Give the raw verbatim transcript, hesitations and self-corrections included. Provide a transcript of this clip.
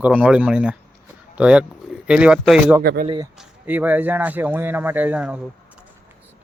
કરવાનું હળી મળીને. તો એક પેલી વાત તો એ જો કે પેલી એ ભાઈ અજાણા છે, હું એના માટે અજાણો છું.